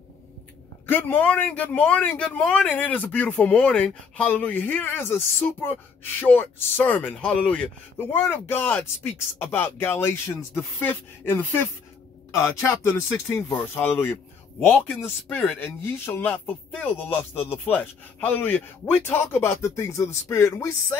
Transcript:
Good morning, good morning, good morning. It is a beautiful morning. Hallelujah. Here is a super short sermon. Hallelujah. The Word of God speaks about Galatians, the fifth chapter, the 16th verse. Hallelujah. Walk in the Spirit, and ye shall not fulfill the lust of the flesh. Hallelujah. We talk about the things of the Spirit, and we say